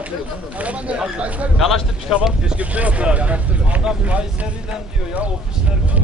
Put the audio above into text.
Yanaştır kitaba. Hiç kimse yok ya. Adam Kayseri'den diyor ya, ofisler.